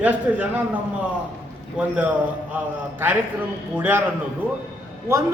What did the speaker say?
ಎಷ್ಟು ಜನ ನಮ್ಮ ಒಂದು ಕಾರ್ಯಕ್ರಮ ಕೂಡ್ಯಾರ ಅನ್ನೋದು ಒಂದು.